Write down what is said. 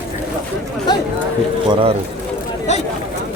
சூப்பராக இருக்குது.